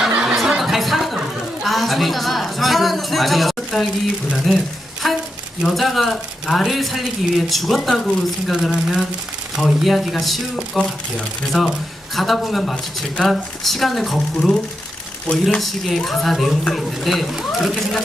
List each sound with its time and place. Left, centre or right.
0.2 s a sound: centre
1.6 s speech: centre
8.5 s speech: centre